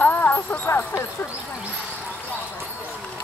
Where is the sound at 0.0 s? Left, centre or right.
Left.